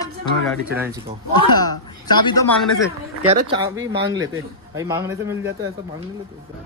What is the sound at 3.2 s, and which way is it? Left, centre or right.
A man's voice, centre.